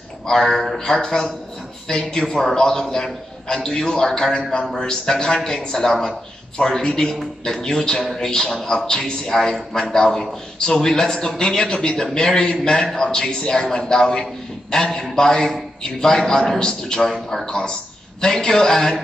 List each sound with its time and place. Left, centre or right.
0.3 s a man's voice: centre
17.1 s a man's voice: centre
17.5 s a man's voice: centre